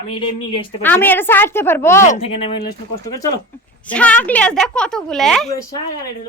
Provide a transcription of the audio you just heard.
আমি এটা এমনি নিয়ে আসতে পারছি। আমি এটা ছাড়তে পারবো। ভ্যান থেকে নেমে নিয়ে আসতে কষ্ট করে চলো। শাক লিয়াস দেখ কতগুলো। পুঁই শাক আর এটা হলো।